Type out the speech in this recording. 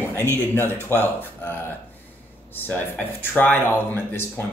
I needed another 12. So I've tried all of them at this point.